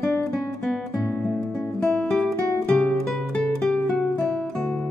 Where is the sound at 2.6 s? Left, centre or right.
Left.